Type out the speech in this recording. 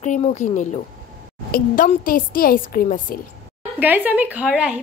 ক্ৰীমো কিনিলোঁ। একদম tasty ice cream আছিল। গাইজ, আমি ঘৰ আহি।